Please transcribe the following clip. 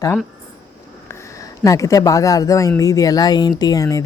నాకైతే బాగా అర్థమైంది ఇది ఎలా ఏంటి అనేది.